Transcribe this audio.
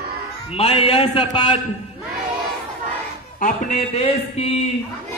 मैं यह शपथ अपने देश की।